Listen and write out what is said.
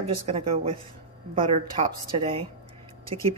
I'm just going to go with buttered tops today to keep